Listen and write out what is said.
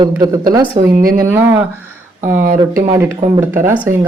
ಬರ್ತೈತಲ್ಲ, so ಹಿಂದಿನ ದಿನ ರೊಟ್ಟಿ ಮಾಡಿ ಇಟ್ಕೊಂಡ್ಬಿಡ್ತಾರ. ಸೊ ಹಿಂಗೆ.